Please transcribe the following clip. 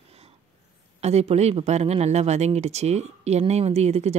அதே போல் இப்போ பாருங்கள், நல்லா வதங்கிடுச்சு. எண்ணெய் வந்து எதுக்கு